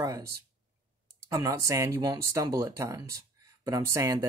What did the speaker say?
I'm not saying you won't stumble at times, but I'm saying that